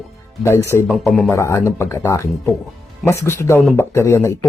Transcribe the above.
dahil sa ibang pamamaraan ng pag-atake nito. Mas gusto daw ng bakterya na ito.